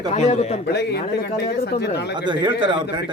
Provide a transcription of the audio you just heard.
ಖಾಲಿ ಆಗೋ ತನಕ. ಬೆಳಗ್ಗೆ 8 ಗಂಟೆಗೆ, ಸಂಜೆ 4 ಅದು ಹೇಳ್ತಾರೆ ಅವ್ರು ಕರೆಕ್ಟ್.